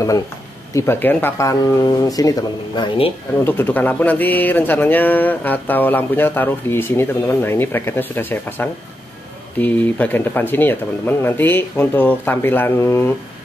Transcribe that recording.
Teman, di bagian papan sini teman-teman. Nah ini dan untuk dudukan lampu nanti rencananya atau lampunya taruh di sini teman-teman. Nah ini bracketnya sudah saya pasang di bagian depan sini ya teman-teman. Nanti untuk tampilan